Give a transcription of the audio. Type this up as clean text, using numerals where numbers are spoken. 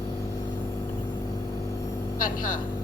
ผ่านค่ะ